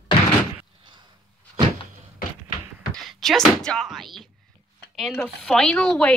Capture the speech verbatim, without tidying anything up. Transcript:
Just die. And the final way.